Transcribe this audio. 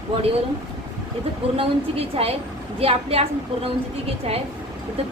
बॉडीवरून इथं पूर्ण उंची घ्यायची आहे, जी आपली असून पूर्ण उंची ती घ्यायची आहे. इथं.